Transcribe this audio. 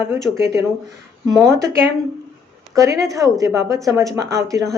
આવ્યું. જોકે તેનું મોત કેમ કરીને થયું તે બાબત સમજમાં આવતી ન હતી.